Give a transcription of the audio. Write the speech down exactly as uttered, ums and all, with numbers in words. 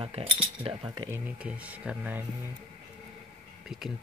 Pakai, enggak pakai ini guys, karena ini bikin.